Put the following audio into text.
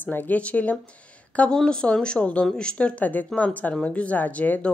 Geçelim. Kabuğunu soymuş olduğum 3-4 adet mantarımı güzelce